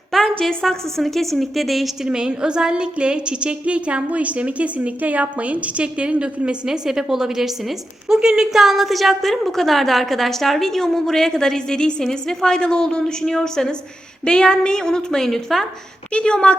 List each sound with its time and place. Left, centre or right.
0.4 s a woman's voice: centre
2.0 s a woman's voice: right
6.7 s a woman's voice: centre
8.5 s a woman's voice: centre
16.1 s a woman's voice: left